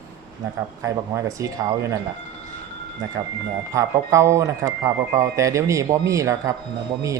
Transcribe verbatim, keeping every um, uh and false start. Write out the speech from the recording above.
นะครับไข่บักหอยกับสีขาวอยู่นั่นแหละ นะครับนะภาพเก่าๆนะครับภาพเก่าๆแต่เดี๋ยวนี้บ่มีแล้วครับนะบ่มี